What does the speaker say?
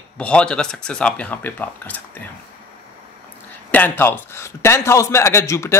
बहुत ज़्यादा सक्सेस आप यहाँ पे प्राप्त कर सकते हैं। 10th house, तो 10th house में अगर जुपिटर